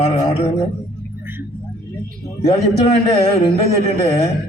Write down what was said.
ఇవాళ చెప్తున్నానంటే రెండోది ఏంటంటే,